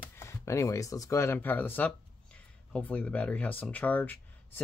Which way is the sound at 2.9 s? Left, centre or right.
Left.